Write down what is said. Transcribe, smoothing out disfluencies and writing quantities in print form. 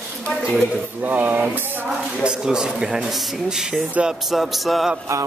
Doing the vlogs, exclusive behind the scenes shit. Sup, sup, sup. I'm